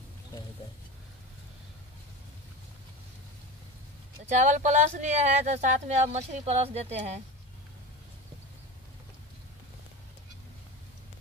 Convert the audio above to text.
तो चावल पलस लिए हैं तो साथ में अब मछली पलस देते हैं।